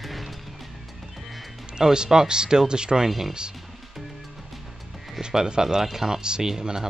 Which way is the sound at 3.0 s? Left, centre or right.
Centre.